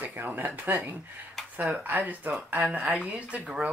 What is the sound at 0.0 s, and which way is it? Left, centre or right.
Speech, right.